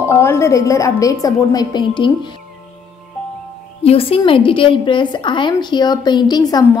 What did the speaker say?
All the regular updates about my painting. Using my detail brush, I am here painting some